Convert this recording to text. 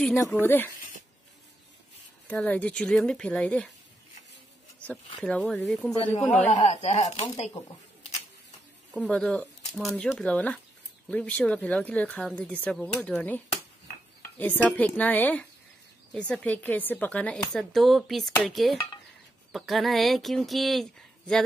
Ena kuribo de. Taila etu chuli khan bi phelai de. Sob phelabo hoile bi kunba toh eku nohoi. Kunba toh moikhan nijor phelabo na. Hoile bishi wala phelabo kile kha te disturb hobo etu karne. ऐसा फेंकना है, ऐसा फेंक के ऐसे पकाना, ऐसा दो पीस करके पकाना है, क्योंकि ज़्यादा।